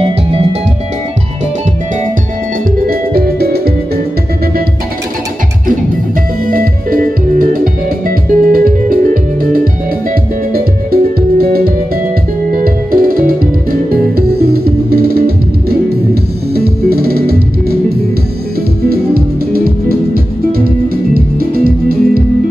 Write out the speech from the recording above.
(no speech)